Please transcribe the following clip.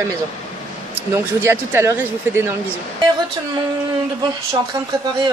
La maison. Donc je vous dis à tout à l'heure et je vous fais d'énormes bisous. Heureux tout le monde. Bon, je suis en train de préparer